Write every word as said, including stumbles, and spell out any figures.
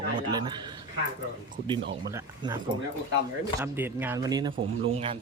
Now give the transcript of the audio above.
หมดเลยนะ ขุดดินออกหมดแล้วนะครับผม อัปเดตงานวันนี้นะผมลงงาน